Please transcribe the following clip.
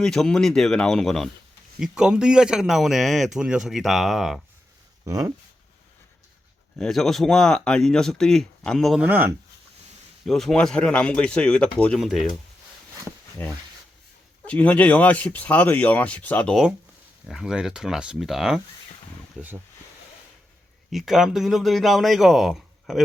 전문인데 여기 나오는 거는 이 껌둥이가 작 나오네. 두 녀석이 다. 어? 예, 저거 송화, 이 녀석들이 안 먹으면은 요 송화 사료 남은 거 있어요. 여기다 부어주면 돼요. 예. 지금 현재 영하 14도, 영하 14도. 예, 항상 이렇게 틀어놨습니다. 그래서 이 깜둥이 놈들이 나오네 이거.